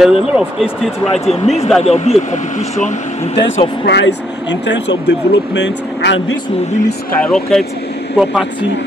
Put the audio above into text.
There's a lot of estate right here. It means that there will be a competition in terms of price, in terms of development, and this will really skyrocket property.